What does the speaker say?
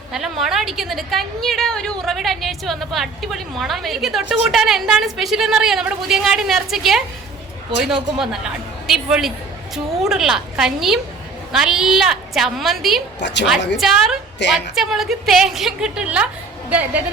നല്ല മണം അടിക്കുന്നുണ്ട്. കഞ്ഞിയുടെ ഒരു ഉറവിടം അന്വേഷിച്ച് വന്നപ്പോ അടിപൊളി മണം. എനിക്ക് തൊട്ടുകൂട്ടാൻ എന്താണ് സ്പെഷ്യൽ എന്നറിയാം? നമ്മുടെ പുതിയങ്ങാടി നേർച്ചയ്ക്ക് പോയി നോക്കുമ്പോ നല്ല അടിപൊളി ചൂടുള്ള കഞ്ഞിയും നല്ല ചമ്മന്തിയും അച്ചാറ്, പച്ചമുളക്, തേങ്ങ കിട്ടുള്ള.